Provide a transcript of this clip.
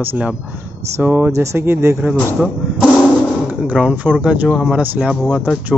Slab. सो जैसे कि देख रहे हो दोस्तों, ग्राउंड फ्लोर का जो हमारा स्लैब हुआ था।